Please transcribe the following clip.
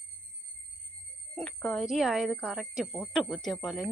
കരിയായത് correct പൊട്ട് കുത്തിയ പോലെ.